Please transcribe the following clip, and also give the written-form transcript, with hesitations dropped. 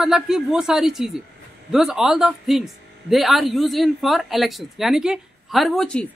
मतलब कि वो सारी चीजें, those all the things they are use in for elections, यानी कि हर वो चीज।